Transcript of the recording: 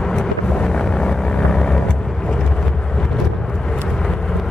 (no speech)